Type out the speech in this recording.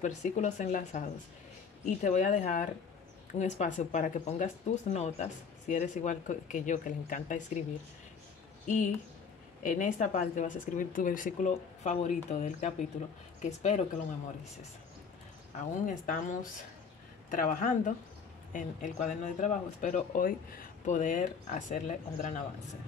Versículos enlazados y te voy a dejar un espacio para que pongas tus notas, si eres igual que yo, que le encanta escribir. Y en esta parte vas a escribir tu versículo favorito del capítulo, que espero que lo memorices. Aún estamos trabajando en el cuaderno de trabajo. Espero hoy poder hacerle un gran avance.